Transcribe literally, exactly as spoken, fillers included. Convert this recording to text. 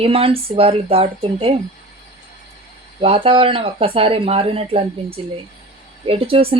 Fremont శివార్లు దాటుతుంటే వాతావరణం ఒక్కసారే మారినట్లు అనిపించింది. ఎటు చూసినా.